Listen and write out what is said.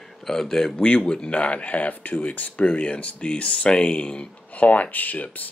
That we would not have to experience these same hardships.